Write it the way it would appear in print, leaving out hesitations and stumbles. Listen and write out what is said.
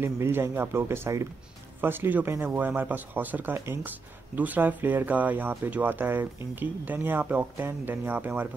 मिल जाएंगे आप लोगों के साइड में। फर्स्टली जो पेन है वो है हमारे पास हॉसर का इंक्स, दूसरा है फ्लेयर का यहाँ पे जो आता है इंकी, then यहाँ पे ऑक्टेन, then यहाँ पे हमारे पास।